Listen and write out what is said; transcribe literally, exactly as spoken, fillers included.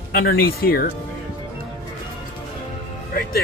Underneath here, right there.